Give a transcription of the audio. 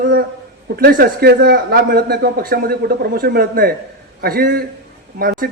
कुठल्याही शासकीयचा लाभ मिळत नाही किंवा पक्षामध्ये कुठं प्रमोशन मिळत नाही, अशी मानसिक.